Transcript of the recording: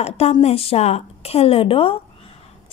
တၢ်မဲာ်ဆှးခဲလၢာ်ဒီး